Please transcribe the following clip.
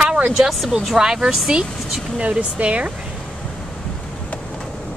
Power adjustable driver's seat that you can notice there.